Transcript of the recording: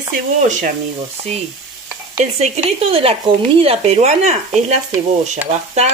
Cebolla, amigos, sí. El secreto de la comida peruana es la cebolla.